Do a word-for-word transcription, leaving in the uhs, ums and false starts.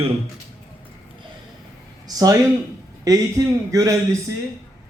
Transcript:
Sayın eğitim görevlisi.